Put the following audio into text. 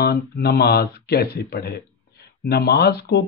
नमाज कैसे पढ़े? नमाज को।